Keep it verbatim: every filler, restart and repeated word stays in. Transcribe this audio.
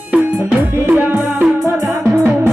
લુડિયા રાખું.